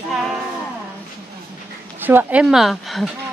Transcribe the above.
ชื่อว่าเอมมา